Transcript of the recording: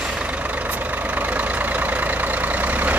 (no speech)